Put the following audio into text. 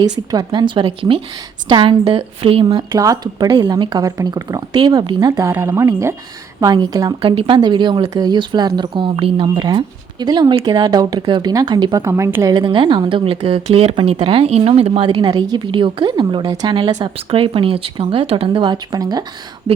Basic to advance வரைக்குமே stand, frame, cloth உட்பட எல்லாமே கவர் பண்ணி கொடுக்குறோம். தேவை அப்படின்னா தாராளமாக நீங்கள் வாங்கிக்கலாம். கண்டிப்பாக இந்த வீடியோ உங்களுக்கு யூஸ்ஃபுல்லாக இருந்திருக்கும் அப்படின்னு நம்புகிறேன். இதில் உங்களுக்கு ஏதாவது டவுட் இருக்குது அப்படின்னா கண்டிப்பாக கமெண்ட்டில் எழுதுங்க. நான் வந்து உங்களுக்கு கிளியர் பண்ணி தரேன். இன்னும் இது மாதிரி நிறைய வீடியோக்கு நம்மளோட சேனலை சப்ஸ்கிரைப் பண்ணி வச்சுக்கோங்க. தொடர்ந்து வாட்ச் பண்ணுங்கள்.